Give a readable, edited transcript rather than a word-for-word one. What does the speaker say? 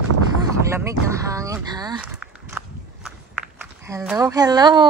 Ang lamig ng hangin, ha? Hello, hello.